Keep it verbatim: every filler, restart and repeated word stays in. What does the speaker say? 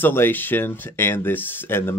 Insulation and this and the